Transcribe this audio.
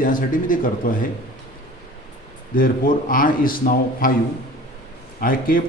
त्यासाठी मी ते करतो आहे. Therefore I is now 5. I kept.